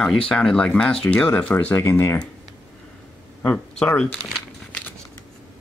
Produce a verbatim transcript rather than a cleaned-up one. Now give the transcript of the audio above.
Oh, you sounded like Master Yoda for a second there. Oh, sorry.